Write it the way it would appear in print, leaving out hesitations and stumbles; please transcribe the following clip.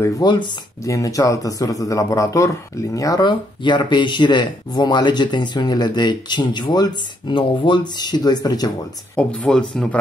2 volți din cealaltă sursă de laborator, liniară, iar pe ieșire vom alege tensiunile de 5 volți, 9 volți și 12 volți. 8 volți nu prea.